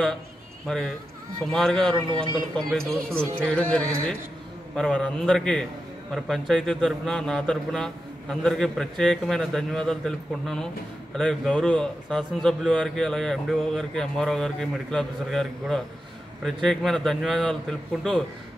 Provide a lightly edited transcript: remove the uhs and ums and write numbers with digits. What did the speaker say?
మరి సుమారుగా 290 డోసులు చేయడం జరిగింది. మరి వారందరికీ మరి పంచాయతీ తరఫున, నా తరఫున అందరికీ ప్రత్యేకమైన ధన్యవాదాలు తెలుపుకుంటున్నాను. అలాగే గౌరవ శాసనసభ్యుల వారికి, అలాగే ఎండిఓ గారికి, ఎంఆర్ఓ గారికి, మెడికల్ ఆఫీసర్ గారికి కూడా ప్రత్యేకమైన ధన్యవాదాలు తెలుపుకుంటూ.